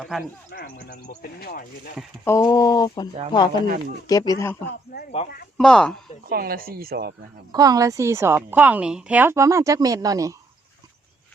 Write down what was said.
พัน หน้ามือนั้นบ่เป็นย่อยอยู่แล้ว โอ้เพิ่นพ่อเพิ่นเก็บอยู่ทางพุ่นบ่ ข้องละ4 สอบนะครับ คลองละ4 สอบคลองนี่แถวประมาณจักเมตรเนาะนี่